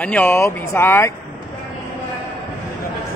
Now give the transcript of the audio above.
有比赛。